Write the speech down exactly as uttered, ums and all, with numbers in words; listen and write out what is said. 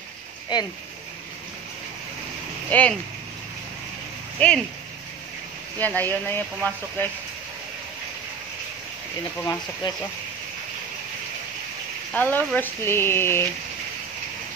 In. In. In. Yan, ayaw na yan pumasok, guys. Yan na pumasok, guys, oh. Hello, Wesley.